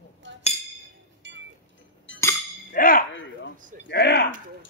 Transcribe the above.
Yeah. There you go. Yeah.